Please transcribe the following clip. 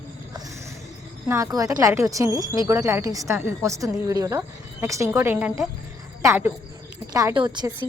నాకు అయితే క్లారిటీ వచ్చింది, మీకు కూడా క్లారిటీ వస్తుంది ఈ వీడియోలో. నెక్స్ట్ ఇంకోటి ఏంటంటే టాటూ. టాటూ వచ్చేసి.